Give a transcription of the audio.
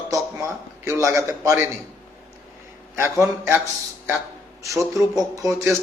তকমা কেউ লাগাতে পারেনি। এখন এক শত্রুপক্ষ চেষ্টা।